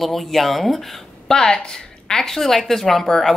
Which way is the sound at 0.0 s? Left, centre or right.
Centre.